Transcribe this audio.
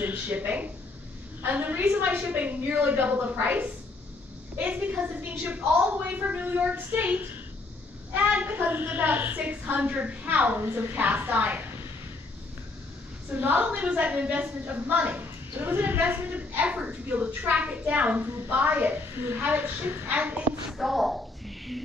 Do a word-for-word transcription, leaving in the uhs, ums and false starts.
In shipping. And the reason why shipping nearly doubled the price is because it's being shipped all the way from New York State and because it's about six hundred pounds of cast iron. So not only was that an investment of money, but it was an investment of effort to be able to track it down, to buy it, to have it shipped and installed.